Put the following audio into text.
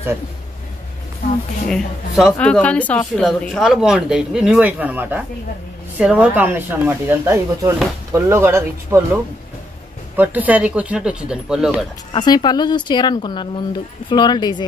సరే, సాఫ్ట్ గా ఉంది, కానీ soft tissue లాగా ఉంది. చాలా బాగుంది item. New item అనమాట. సిల్వర్ కాంబినేషన్ అనమాట ఇదంతా. ఇదిగో చూడండి, పళ్ళు కూడా రిచ్ పళ్ళు, పట్టు శారీకి వచ్చినట్టు వచ్చిందండి పళ్ళు కూడా. అసలు ఈ పళ్ళు చూసి చీర అనుకున్నాను ముందు, ఫ్లోరల్ డిజైన్.